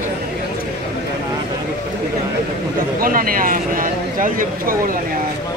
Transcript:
చాలా చెప్పుకోకూడదు.